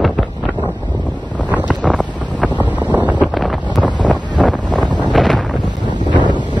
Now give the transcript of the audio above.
(no speech)